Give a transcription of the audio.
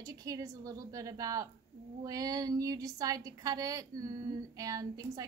Educate us a little bit about when you decide to cut it and things like